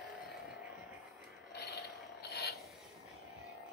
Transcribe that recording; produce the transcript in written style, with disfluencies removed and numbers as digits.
(no speech)